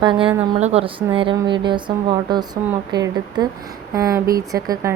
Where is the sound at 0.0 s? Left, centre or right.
Right.